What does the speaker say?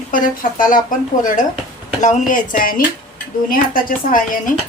परत हाताला आपण कोरडं लावून घ्यायचं आहे आणि दोन्ही हाताच्या सहाय्याने.